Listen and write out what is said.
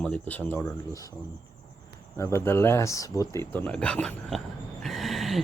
Dito sa Northern Luzon. Nevertheless, buti ito naagapan na.